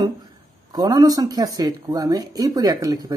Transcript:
ଗଣନ ସଂଖ୍ୟା ସେଟ୍କୁ ଆମେ ଏହିପରି ଆକାରରେ ଲେଖିପାରିବା।